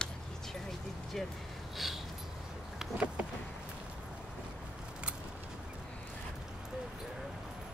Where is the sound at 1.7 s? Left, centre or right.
Centre.